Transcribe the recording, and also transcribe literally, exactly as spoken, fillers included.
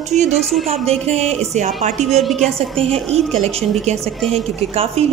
जो ये दो सूट आप देख रहे हैं, इसे आप पार्टी वेयर भी कह सकते हैं, ईद कलेक्शन भी कह सकते हैं, क्योंकि काफ़ी।